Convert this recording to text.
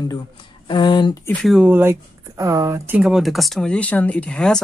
Do. And if you like think about the customization, it has.